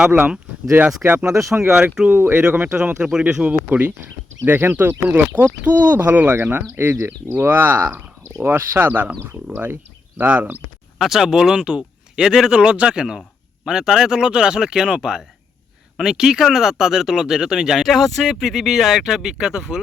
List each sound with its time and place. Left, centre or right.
0.0 s speech: centre
2.1 s speech: right
2.4 s speech: centre
3.5 s speech: right
10.9 s speech: centre